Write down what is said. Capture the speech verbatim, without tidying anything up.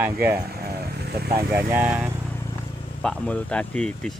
Tetangga, tetangganya Pak Multadi di.